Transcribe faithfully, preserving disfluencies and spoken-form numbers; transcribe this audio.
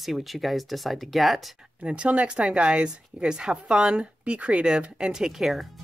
See what you guys decide to get. And until next time, guys, you guys have fun, be creative, and take care.